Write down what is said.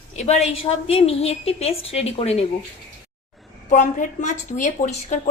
এবার এই সব দিয়ে মিহি একটি পেস্ট রেডি করে নেব। পমফ্রেট মাছ ধুয়ে পরিষ্কার।